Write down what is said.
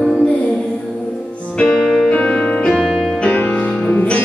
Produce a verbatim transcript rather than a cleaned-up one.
Else.